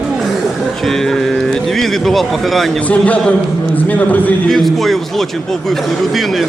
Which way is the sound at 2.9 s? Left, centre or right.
Centre.